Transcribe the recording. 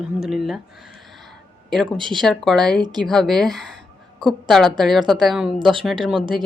আলহামদুলিল্লাহ। এরকম সীসার কড়াই কিভাবে খুব তাড়াতাড়ি, অর্থাৎ 10 মিনিটের মধ্যে।